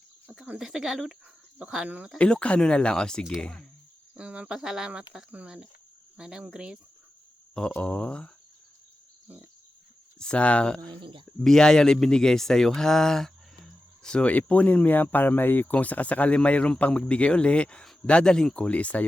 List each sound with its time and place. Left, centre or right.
0.6 s cricket: centre
1.5 s speech: right
2.1 s speech: left
4.1 s cricket: right
7.8 s speech: left
9.2 s pig: right
10.2 s speech: left
11.4 s speech: centre
14.3 s speech: left
15.7 s speech: left; by 18.6 s centre
18.6 s speech: left